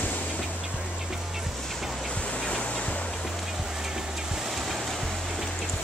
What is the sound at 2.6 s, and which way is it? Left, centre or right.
Music, left.